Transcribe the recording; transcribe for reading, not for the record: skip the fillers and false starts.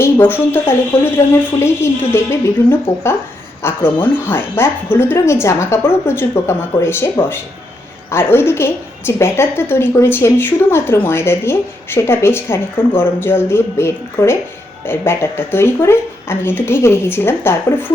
এই বসন্তকালে হলুদ রঙের ফুলেই কিন্তু দেখবে বিভিন্ন পোকা আক্রমণ হয়, বা হলুদ রঙের জামা কাপড়ও প্রচুর পোকামাকড় এসে বসে। আর ওইদিকে যে ব্যাটারটা তৈরি করেছি আমি শুধুমাত্র ময়দা দিয়ে, সেটা বেশ খানিকক্ষণ গরম জল দিয়ে বেড করে ব্যাটারটা তৈরি করে আমি কিন্তু ঢেকে রেখেছিলাম। তারপরে।